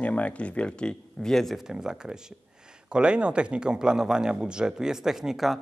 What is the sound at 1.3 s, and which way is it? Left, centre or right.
Speech, centre.